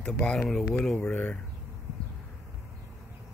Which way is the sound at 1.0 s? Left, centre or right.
Left.